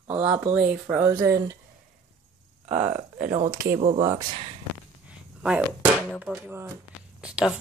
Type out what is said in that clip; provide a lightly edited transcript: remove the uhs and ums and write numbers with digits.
Monopoly, Frozen, an old cable box, my new Pokemon stuff.